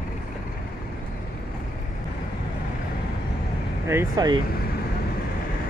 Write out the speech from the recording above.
É isso aí.